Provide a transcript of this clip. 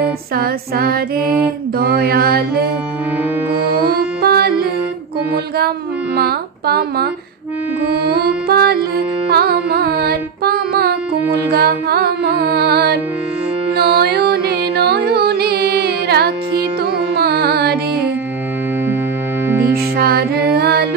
সা সা রে দয়াল গোপাল, কোমল গা মা পামা গোপাল আমার, পামা কোমল গা আমার, নয়নে নয়নে রাখি তোমারে, দিশার আলো।